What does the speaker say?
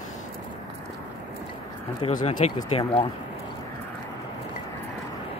I didn't think it was going to take this damn long.